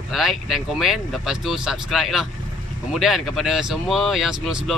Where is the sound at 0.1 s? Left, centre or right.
Centre.